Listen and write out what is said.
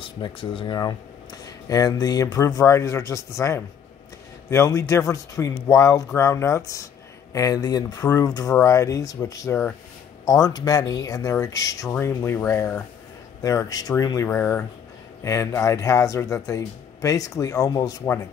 Mixes, you know. And the improved varieties are just the same. The only difference between wild groundnuts and the improved varieties, which there aren't many, and they're extremely rare. They're extremely rare, and I'd hazard that they basically almost went